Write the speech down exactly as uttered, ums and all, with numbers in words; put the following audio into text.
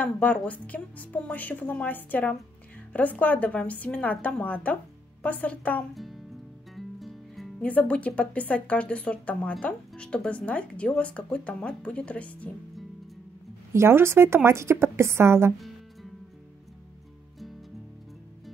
Бороздки с помощью фломастера. Раскладываем семена томатов по сортам. Не забудьте подписать каждый сорт томата, чтобы знать, где у вас какой томат будет расти. Я уже свои томатики подписала.